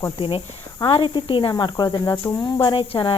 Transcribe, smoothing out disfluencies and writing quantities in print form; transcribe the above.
ಮಾಡ್ಕೊತೀನಿ. ಆ ರೀತಿ ಟೀನ ಮಾಡ್ಕೊಳ್ಳೋದ್ರಿಂದ ತುಂಬಾ ಚೆನ್ನಾಗಿ.